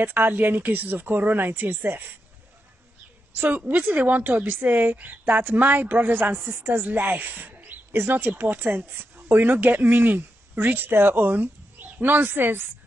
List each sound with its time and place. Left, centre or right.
0.0 s speech: right
3.3 s speech: right